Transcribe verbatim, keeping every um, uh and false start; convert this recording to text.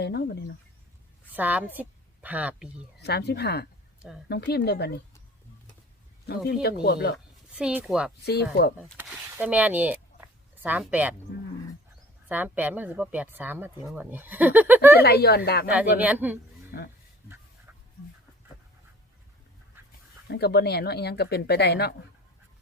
เนาะบัดนี้เนาะ สามสิบห้าปี สามสิบห้า จ้ะ น้องพิมพ์ได้บัดนี้ น้องพิมพ์จะขวบแล้ว สี่ขวบ สี่ขวบ แต่แม่นี่สามแปด อืม สามแปดมันสิบ่แปดสามมาติวันนี้ มันสิไล่ย้อนดาก น่าสิแม่น มันก็บ่แน่เนาะอิหยังก็เป็นไปได้เนาะ